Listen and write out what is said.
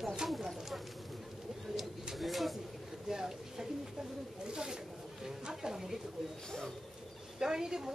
寒くなっちゃって。少しじゃあ先に行ったグループ追いかけてから、あったら戻ってこよう。第二でも。